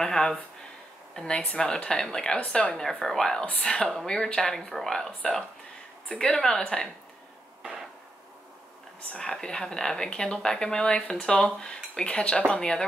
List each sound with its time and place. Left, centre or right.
0.0 s speech: centre
2.8 s speech: centre
9.1 s speech: centre